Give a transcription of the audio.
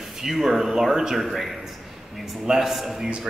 Fewer larger grains means less of these